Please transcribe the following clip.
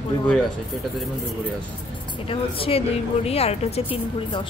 2 ভরি আছে, এটাতে যেমন 2 ভরি আছে। এটা হচ্ছে 2 ভরি আর এটা হচ্ছে 3 ভরি 10।